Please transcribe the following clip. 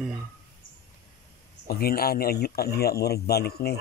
Pag hinani ang yuta diya, murag balik ni.